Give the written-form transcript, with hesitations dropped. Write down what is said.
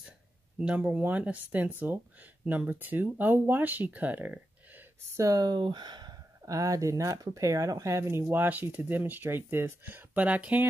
Number one, a stencil. Number two, a washi cutter. So I did not prepare. I don't have any washi to demonstrate this, but I can.